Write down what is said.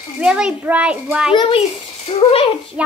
Really bright white. Really stretch.